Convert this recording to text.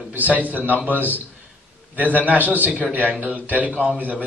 Besides the numbers, there's a national security angle. Telecom is a